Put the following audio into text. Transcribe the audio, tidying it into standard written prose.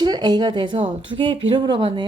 7A가 돼서 두 개의 비를 물어봤네요.